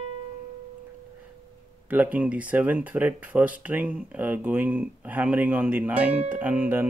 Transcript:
Plucking the 7th fret first string, going hammering on the 9th and then